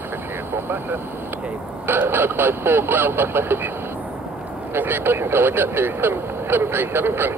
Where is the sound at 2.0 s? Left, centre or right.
Right.